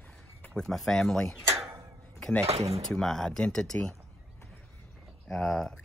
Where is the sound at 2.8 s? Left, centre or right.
Centre.